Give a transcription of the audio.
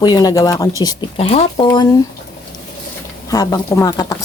Po yung nagawa kong cheese stick kahapon. Habang kumakatak.